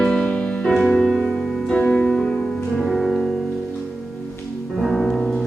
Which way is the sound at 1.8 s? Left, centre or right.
Centre.